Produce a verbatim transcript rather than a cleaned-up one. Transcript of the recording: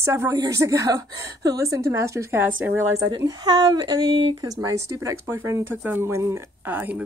Several years ago who listened to Masterscast and realized I didn't have any because my stupid ex-boyfriend took them when uh, he moved.